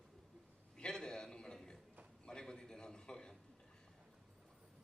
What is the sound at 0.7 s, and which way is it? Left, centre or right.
A man's voice, centre.